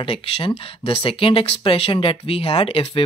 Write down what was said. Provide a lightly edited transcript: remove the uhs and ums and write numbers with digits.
Contradiction. The second expression that we had, if we